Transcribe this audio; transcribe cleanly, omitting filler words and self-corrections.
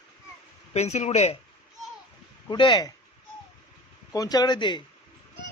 Pencil कुठे आहे? कुठे आहे? कोणच्याकडे ते?